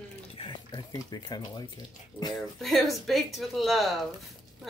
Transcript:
Yeah, I think they kind of like it. It was baked with love.